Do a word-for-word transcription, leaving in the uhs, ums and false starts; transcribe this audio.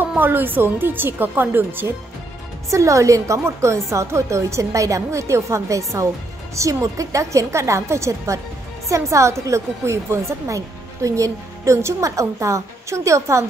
Không mau lui xuống thì chỉ có con đường chết. Dứt lời liền có một cơn gió thổi tới chấn bay đám người Tiêu Phàm về sau. Chỉ một kích đã khiến cả đám phải chật vật. Xem ra thực lực của Quỷ Vương rất mạnh. Tuy nhiên, đứng trước mặt ông ta, Trương Tiểu Phàm.